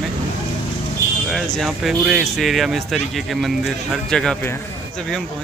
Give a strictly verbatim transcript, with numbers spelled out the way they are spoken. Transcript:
Guys यहाँ पे पूरे इस एरिया में इस तरीके के मंदिर हर जगह पे हैं। जब हम पहुँच।